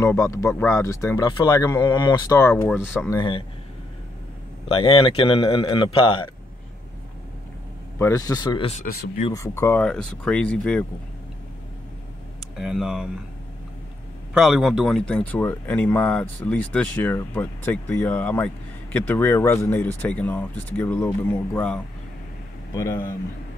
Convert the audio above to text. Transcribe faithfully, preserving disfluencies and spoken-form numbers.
Know about the Buck Rogers thing, but I feel like I'm on, I'm on Star Wars or something in here. Like Anakin in the, in, in the pod. But it's just a, it's, it's a beautiful car. It's a crazy vehicle. And um, probably won't do anything to it, any mods, at least this year. But take the, uh, I might get the rear resonators taken off just to give it a little bit more growl. But um,